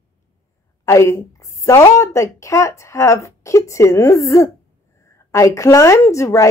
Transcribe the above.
I saw the cat have kittens. I climbed right.